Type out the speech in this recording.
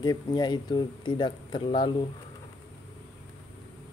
Gapnya itu tidak terlalu.